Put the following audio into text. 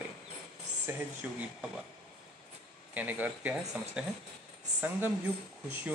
सहज योगी भव। कहने का अर्थ क्या है समझते हैं। संगम युग खुशियों।